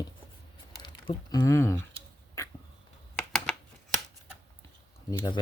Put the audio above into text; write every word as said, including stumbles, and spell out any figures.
ปุ๊บอืม นี่ก็เป็น